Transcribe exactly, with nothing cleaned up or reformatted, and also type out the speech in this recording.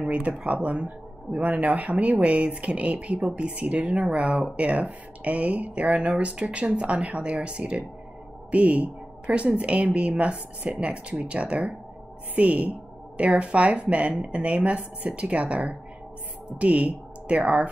Read the problem. We want to know how many ways can eight people be seated in a row if A, there are no restrictions on how they are seated, B, persons A and B must sit next to each other, C, there are five men and they must sit together, D, there are